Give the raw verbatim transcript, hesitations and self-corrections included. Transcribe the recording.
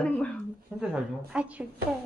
하는 거야. 혼자 잘 줘. 아, 줄게.